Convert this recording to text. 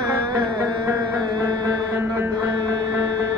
न दे।